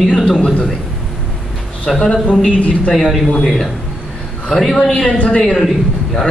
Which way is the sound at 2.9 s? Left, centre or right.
Centre.